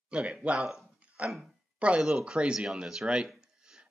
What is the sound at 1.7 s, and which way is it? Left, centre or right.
Speech, centre.